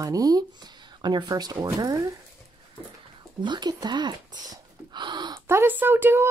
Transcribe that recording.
Money on your first order. Look at that. That is so doable.